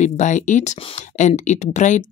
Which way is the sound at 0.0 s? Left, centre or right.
Left.